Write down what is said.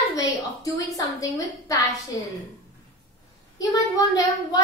Way of doing something with passion. You might wonder why.